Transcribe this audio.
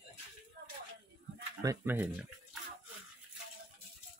ไม่เห็น